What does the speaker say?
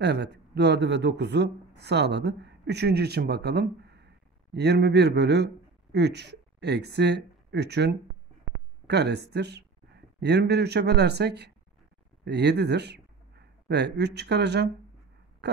Evet, 4'ü ve 9'u sağladı. Üçüncü için bakalım. 21 bölü 3 eksi 3'ün karesidir. 21'i 3'e bölersek 7'dir. Ve 3 çıkaracağım.